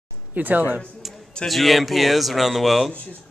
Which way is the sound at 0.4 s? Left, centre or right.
Right.